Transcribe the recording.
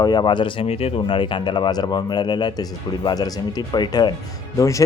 या बाजार समितीत उन्हाळी कांद्याला बाजारभाव मिळालेला आहे. तसेच पुढील बाजार समिती पैठण 200.